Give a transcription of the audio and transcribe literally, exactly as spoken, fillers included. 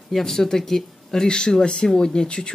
Я все-таки решила сегодня чуть-чуть.